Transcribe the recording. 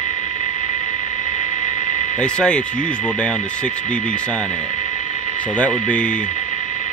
They say it's usable down to 6 dB SINAD. So that would be